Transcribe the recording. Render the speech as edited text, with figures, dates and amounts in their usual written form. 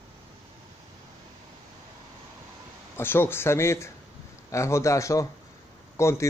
A sok szemét elhordása.